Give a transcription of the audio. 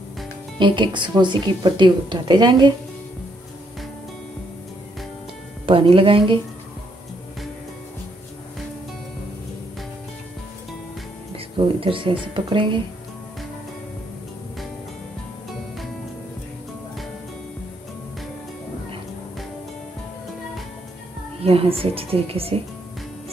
एक एक समोसे की पट्टी उठाते जाएंगे, पानी लगाएंगे, इसको इधर से ऐसे पकड़ेंगे, यहाँ से अच्छी तरीके से।